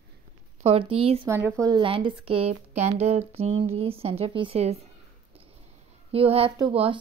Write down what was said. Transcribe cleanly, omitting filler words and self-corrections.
For these wonderful landscape candle greenery centerpieces, you have to wash